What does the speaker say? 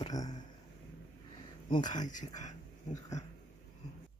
그래. 응, 가, 이제 가. 응, 가.